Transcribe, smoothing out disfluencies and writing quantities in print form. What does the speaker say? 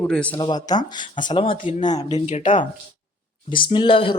ஒரு செலவாத் தான். அந்த செலவாத்து என்ன அப்படின்னு கேட்டால், பிஸ்மில்லாஹிர்.